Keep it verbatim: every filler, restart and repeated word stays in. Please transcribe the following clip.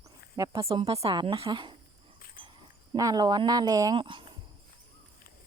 แบบผสมผสานนะคะ หน้าร้อนหน้าแล้ง